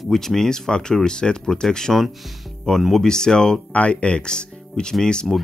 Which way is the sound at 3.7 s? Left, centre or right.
Left.